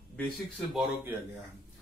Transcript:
Basic से बोरो किया गया है।